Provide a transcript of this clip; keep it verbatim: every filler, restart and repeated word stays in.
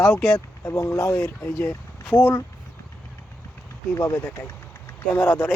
লাউ ক্ষেত এবং লাউয়ের এই যে ফুল কিভাবে দেখাই, ক্যামেরা ধরে।